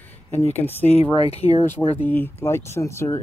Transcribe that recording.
And you can see right here is where the light sensor